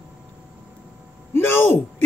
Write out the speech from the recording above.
No.